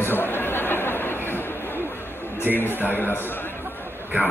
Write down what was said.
James Douglas.